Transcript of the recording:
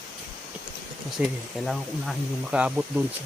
Kasi kailangan ko unahin yung makaabot doon sa